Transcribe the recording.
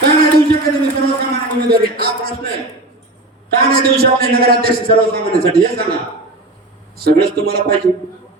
का नाही देऊ शकत तुम्ही सर्वसामान्य उमेदवारी? हा प्रश्न आहे. का नाही देऊ शकले नगराध्यक्ष सर्वसामान्यांसाठी, हे सांगा. सगळंच तुम्हाला पाहिजे.